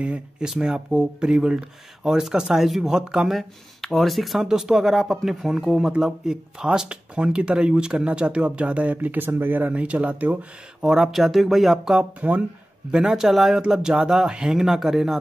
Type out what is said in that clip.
हैं इसमें आपको प्रीबिल्ड, और इसका साइज़ भी बहुत कम है। और इसी के साथ दोस्तों अगर आप अपने फ़ोन को मतलब एक फास्ट फ़ोन की तरह यूज करना चाहते हो, आप ज़्यादा एप्लीकेशन वगैरह नहीं चलाते हो और आप चाहते हो कि भाई आपका फ़ोन बिना चलाए मतलब ज़्यादा हैंग ना करे ना,